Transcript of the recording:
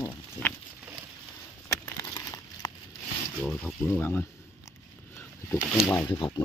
Rồi phọc nữa bạn ơi. Chuột con vào cái phọc.